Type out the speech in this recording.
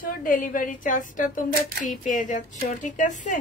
Delivery চার্জটা তোমরা free পেয়ে যাচ্ছ, ঠিক আছে?